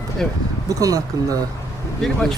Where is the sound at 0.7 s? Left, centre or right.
Right.